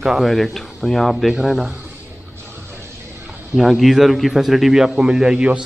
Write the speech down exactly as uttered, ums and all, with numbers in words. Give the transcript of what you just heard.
का टॉयलेट। तो यहाँ आप देख रहे हैं ना, यहाँ गीज़र की फैसिलिटी भी आपको मिल जाएगी और।